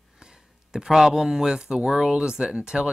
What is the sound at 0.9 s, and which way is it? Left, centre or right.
Speech, centre.